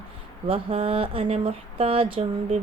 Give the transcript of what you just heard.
വഹാ അന മുഹ്താജും.